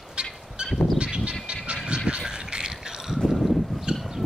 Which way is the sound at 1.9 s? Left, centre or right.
Right.